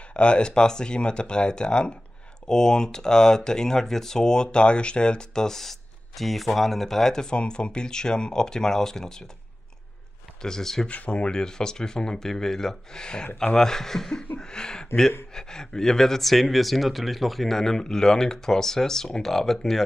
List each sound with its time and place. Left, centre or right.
0.1 s speech: left
10.4 s speech: centre
10.9 s speech: left; by 19.8 s centre